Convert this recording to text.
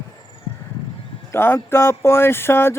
টাকা পয়সা।